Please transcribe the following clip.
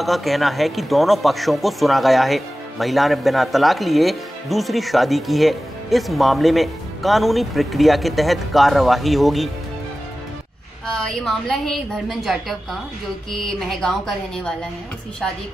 का कहना है कि दोनों पक्षों को सुना गया है। महिला ने बिना तलाक लिए दूसरी शादी की है। इस मामले में कानूनी प्रक्रिया के तहत कार्रवाई होगी। ये मामला है एक धर्मन जाटव का, जो कि महगांव का रहने वाला है। उसकी शादी